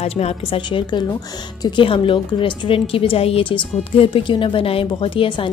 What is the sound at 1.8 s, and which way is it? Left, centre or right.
Speech, left.